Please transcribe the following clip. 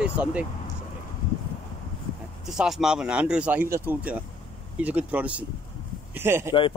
Sunday. Sorry. Just ask Marvin Andrews, he would have told you that. He's a good Protestant. Right.